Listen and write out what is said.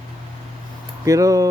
Pero.